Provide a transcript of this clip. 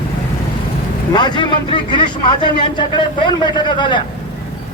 माजी मंत्री गिरीश महाजन यांच्याकडे दोन बैठका झाल्या.